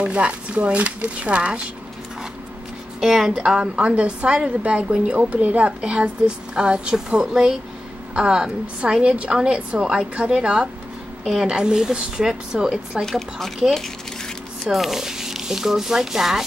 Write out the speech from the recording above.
That's going to the trash. And on the side of the bag, when you open it up, it has this Chipotle signage on it. So I cut it up and I made a strip so it's like a pocket. So it goes like that.